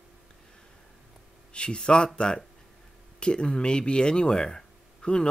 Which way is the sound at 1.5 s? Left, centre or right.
Left.